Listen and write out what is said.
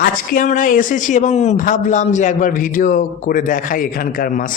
আজকে আমরা এসেছি এবং ভাবলাম যে একবার ভিডিও করে দেখাই এখানকার।